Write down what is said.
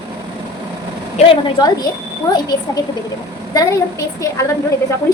এবার এর মধ্যে আমি জল দিয়ে পুরো এই পেস্টটাকে একটু বেটে দেবো। যারা যারা এরকম পেস্টের আলাদা ভিডিও দেখতে চাও।